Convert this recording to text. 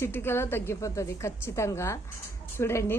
చిటికలో తగ్గిపోతుంది ఖచ్చితంగా. చూడండి.